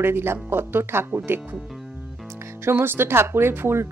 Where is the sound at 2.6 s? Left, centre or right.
Right.